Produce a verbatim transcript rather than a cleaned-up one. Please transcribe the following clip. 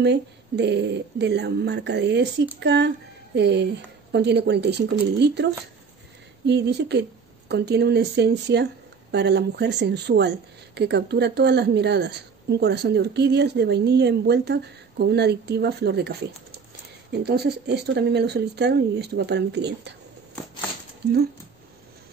De, de la marca de Ésika, eh, contiene cuarenta y cinco mililitros y dice que contiene una esencia para la mujer sensual que captura todas las miradas, un corazón de orquídeas de vainilla envuelta con una adictiva flor de café. Entonces esto también me lo solicitaron y esto va para mi clienta, ¿no?